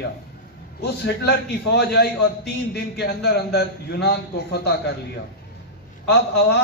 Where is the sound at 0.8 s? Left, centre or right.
Left.